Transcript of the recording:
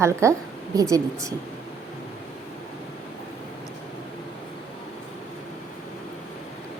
হালকা ভেজে নিচ্ছি।